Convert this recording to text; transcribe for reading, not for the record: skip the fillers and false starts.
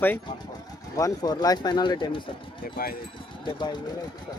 514. Last final rate ఏమి sir? 75. 75,000 అయితే sir.